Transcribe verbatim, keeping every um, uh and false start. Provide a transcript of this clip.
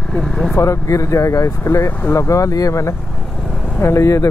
फर्क गिर जाएगा, इसके लिए लगवा लिए मैंने। एंड ये देखो।